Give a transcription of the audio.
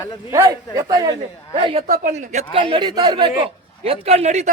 ಏಯ್, ಎತ್ತ ಹೇಳಿ. ಏಯ್, ಎತ್ತಪ್ಪ ನೀನು. ಎತ್ಕೊಂಡ್ ನಡೀತಾ ಇರ್ಬೇಕು, ಎತ್ಕೊಂಡ್ ನಡೀತಾ.